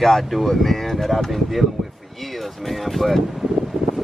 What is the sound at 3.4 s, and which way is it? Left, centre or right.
Wind, centre.